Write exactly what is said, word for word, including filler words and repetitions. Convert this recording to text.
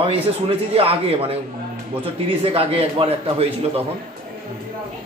আমি এসে শুনেছি যে আগে, মানে বছর তিরিশেক আগে একবার একটা হয়েছিল তখন।